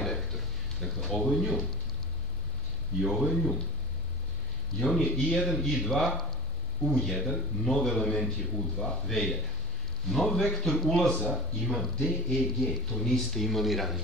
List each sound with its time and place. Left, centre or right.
0.0 s a sound: centre
3.0 s a man's voice: centre
4.7 s a man's voice: centre